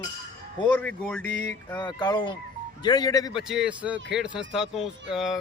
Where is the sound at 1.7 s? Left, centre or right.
Centre.